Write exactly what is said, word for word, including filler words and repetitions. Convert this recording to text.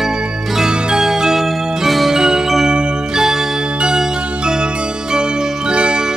(no speech)